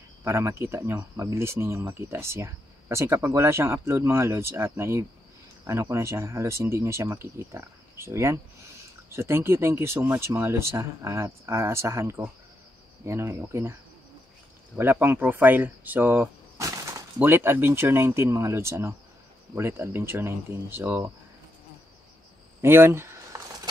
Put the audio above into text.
Para makita nyo, mabilis ninyong makita siya. Kasi kapag wala siyang upload mga lods at ano ko na siya, halos hindi nyo siya makikita. So yan. So thank you so much mga lods ha. At aasahan ko. Yan, okay na. Wala pang profile. So Bullet Adventure 19 mga lods, ano. Bullet Adventure 19. So ngayon,